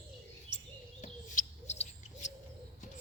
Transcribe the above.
(no speech)